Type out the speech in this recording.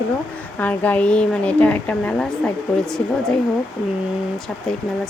আর গাড়ি মানে এটা একটা মেলার সাইড পড়েছিল। যাই হোক, সাপ্তাহিক মেলা।